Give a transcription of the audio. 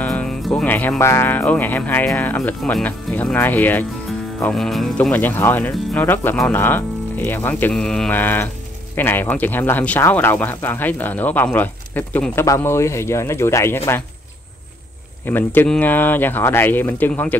Của ngày 23, ngày 22 âm lịch của mình nè. Thì hôm nay thì còn chung là vạn thọ thì nó rất là mau nở. Thì khoảng chừng mà cái này khoảng chừng 25 26 ở đầu mà các bạn thấy là nửa bông rồi. Nói chung tới 30 thì giờ nó vừa đầy nha các bạn. Thì mình chân vạn thọ đầy thì mình chân khoảng chừng.